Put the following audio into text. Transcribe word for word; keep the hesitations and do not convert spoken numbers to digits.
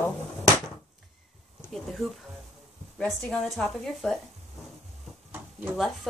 Get the hoop resting on the top of your foot, your left foot.